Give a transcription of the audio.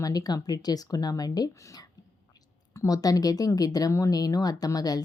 అన్నీ కంప్లీట్ చేసుకున్నామండి. మొత్తానికైతే ఇంక ఇద్దరము, నేను అత్తమ్మ కలిసి.